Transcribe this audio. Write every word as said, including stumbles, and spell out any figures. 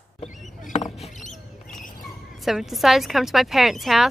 So we've decided to come to my parents' house.